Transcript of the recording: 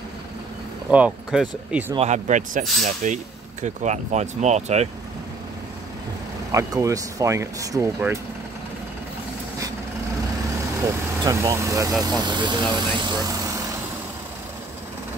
Well, because East and I had bread sets in their feet, could call that the flying tomato. I'd call this flying strawberry. Or Tom Barton, there's another name for it.